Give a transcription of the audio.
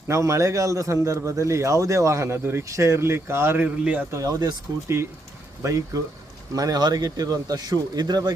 ನಾವು ಮಳೆಗಾಲದ ಸಂದರ್ಭದಲ್ಲಿ ಯಾವುದೇ ವಾಹನ, ಅದು ರಿಕ್ಷಾ ಇರಲಿ, ಕಾರ್ ಇರಲಿ, ಅಥವಾ ಯಾವುದೇ ಸ್ಕೂಟಿ, ಬೈಕ್, ಮನೆ ಹೊರಗಿಟ್ಟಿರುವಂಥ ಶೂ, ಇದರ ಬಗ್ಗೆ.